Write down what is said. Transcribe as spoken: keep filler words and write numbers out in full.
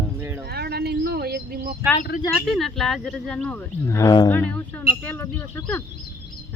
મેળો. આવડાની ન હોય એક દી મો- કાલ રજા હતી ને એટલે આજ રજા ન હોય. હા. ગણેશ ઉત્સવનો પહેલો દિવસ હતો ને.